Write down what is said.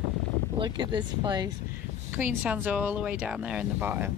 Look at this place. Queenstown's all the way down there in the bottom.